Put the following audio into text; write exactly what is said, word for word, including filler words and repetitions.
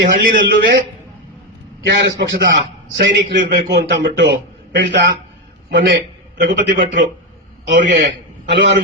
ಹಳ್ಳಿನಲ್ಲೂ KRS ಪಕ್ಷದ ಸೈನಿಕರು ಇರಬೇಕು ಅಂತ ಅಂದ್ಬಿಟ್ಟು ಹೇಳ್ತಾ, ಮೊನ್ನೆ ರಘುಪತಿ ಭಟ್ರು ಅವ್ರಿಗೆ ಹಲವಾರು.